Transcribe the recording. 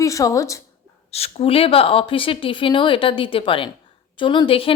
সহজ, স্কুলে বা অফিসে টিফিনেও এটা দিতে পারেন। চলুন দেখে।